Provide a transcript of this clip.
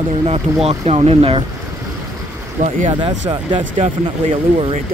Not to walk down in there. But yeah, that's definitely a lure right